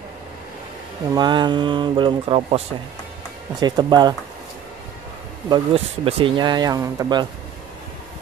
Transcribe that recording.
Cuman belum keropos ya, masih tebal. Bagus besinya yang tebal.